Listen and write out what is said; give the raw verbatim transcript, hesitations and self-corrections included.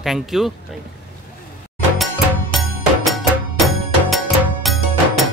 Thank you. Thank you.